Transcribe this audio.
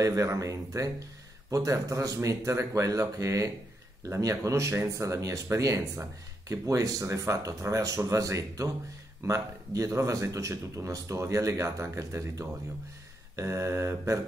È veramente poter trasmettere quello che è la mia conoscenza, la mia esperienza, che può essere fatto attraverso il vasetto, ma dietro al vasetto c'è tutta una storia legata anche al territorio. Per